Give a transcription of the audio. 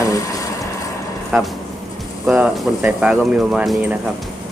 ครับ ก็คนสายฟ้าก็มีประมาณนี้นะครับ